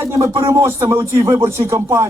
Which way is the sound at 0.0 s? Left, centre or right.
Right.